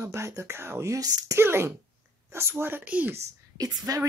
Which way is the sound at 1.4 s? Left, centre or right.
Right.